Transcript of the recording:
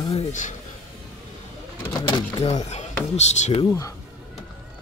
All right. Already got those two.